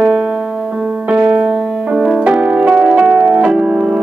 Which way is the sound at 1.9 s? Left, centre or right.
Centre.